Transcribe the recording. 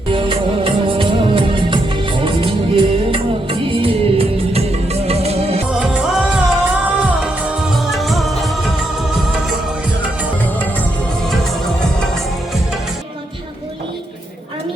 কথা বলি আমি।